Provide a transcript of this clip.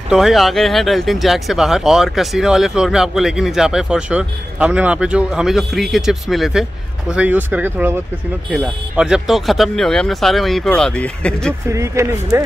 तो भाई आ गए हैं डेल्टिन जैक से बाहर और कसिनो वाले फ्लोर में आपको लेके नहीं जा पाए फॉर श्योर। हमने वहाँ पे जो हमें जो फ्री के चिप्स मिले थे उसे यूज़ करके थोड़ा बहुत कसिनो खेला, और जब तो खत्म नहीं हो गया हमने सारे वहीं पे उड़ा दिए। जो फ्री के नहीं मिले।